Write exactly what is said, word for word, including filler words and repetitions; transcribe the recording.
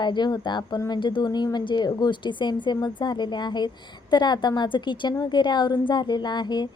पाहिजे होता आपण, म्हणजे दोन्ही म्हणजे गोष्टी सेम सेमच झालेल्या आहेत. तर आता माझं किचन वगैरे आवरून झालेलं आहे.